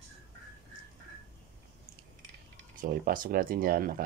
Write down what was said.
So ipasok natin yan.